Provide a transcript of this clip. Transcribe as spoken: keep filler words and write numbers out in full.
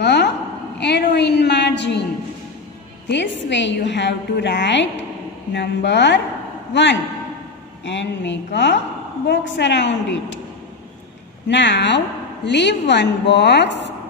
A arrow in margin. This way you have to write number one and make a box around it. Now leave one box.